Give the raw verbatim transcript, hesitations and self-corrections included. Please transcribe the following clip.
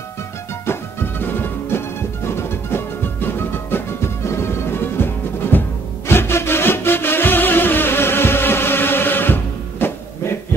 Me fui.